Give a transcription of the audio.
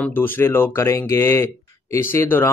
दूसरे लोग करेंगे। इसी दौरान।